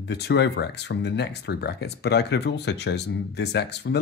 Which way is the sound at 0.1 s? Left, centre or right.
Left.